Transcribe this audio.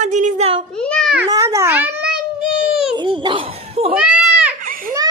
জিনিস দাও। না দাও।